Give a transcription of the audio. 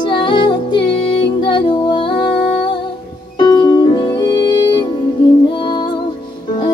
Sa ating dalawa, giniginaw.